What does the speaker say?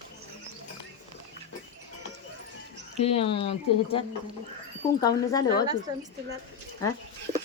ते ह्याच्यात कुंकावणे झाले हो ते. हा?